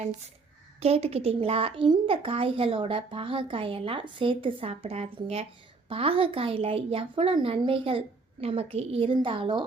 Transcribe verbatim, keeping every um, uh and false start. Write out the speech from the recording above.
Friends, கேட்டுக்கிட்டிங்களா? இந்த காய்களோட பாகக்காயெல்லாம் சேர்த்து சாப்பிடாதீங்க. பாகக்காயில் எவ்வளோ நன்மைகள் நமக்கு இருந்தாலும்.